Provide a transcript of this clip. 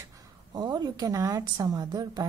Or you can add some other